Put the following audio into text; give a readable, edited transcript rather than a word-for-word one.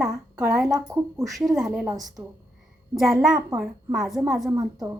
कळायला खूप उशीर झालेला असतो. ज्याला आपण माझं माझं म्हणतो.